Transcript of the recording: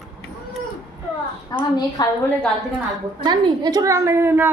আমার মেয়ে খাবে বলে গাল থেকে নাক পড়ছে। জাননি এ ছোট রান্না।